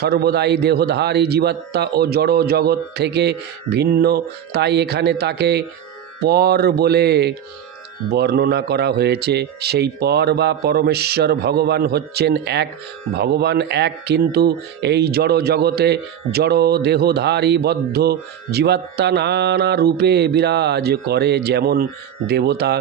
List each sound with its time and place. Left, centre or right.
0.0 s speech: right